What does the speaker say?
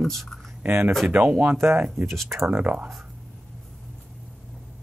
And if you don't want that, you just turn it off.